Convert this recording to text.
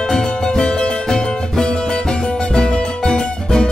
(no speech)